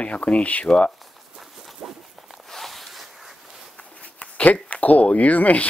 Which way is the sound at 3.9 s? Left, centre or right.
Left.